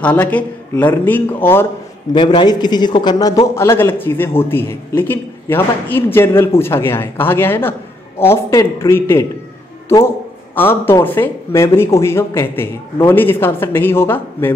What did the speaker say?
हालांकि लर्निंग और मेमोराइज किसी चीज़ को करना दो अलग अलग चीज़ें होती हैं, लेकिन यहाँ पर इन जनरल पूछा गया है, कहा गया है ना ऑफ्टन ट्रीटेड, तो आमतौर से मेमोरी को ही हम कहते हैं। नॉलेज इसका आंसर नहीं होगा,